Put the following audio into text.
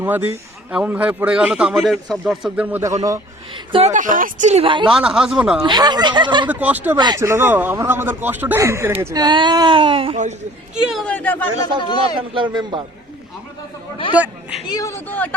ঝুমাদি এমন ভাবে পড়ে গেল, তো আমাদের সব দর্শকদের মধ্যে এখনো তোরা তো হাসছিলি ভাই। না না, হাসবো না, ওটা আমাদের মধ্যে কষ্ট বেড়াচ্ছিল গো, আমরা আমাদের কষ্টটাকে লুকিয়ে রেখেছি। হ্যাঁ। কি হলো এটা? সব ঝুমা ফ্যান ক্লাবের মেম্বার। তো কি হলো তো?